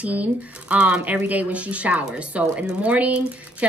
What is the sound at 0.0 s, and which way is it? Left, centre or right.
Speech, centre.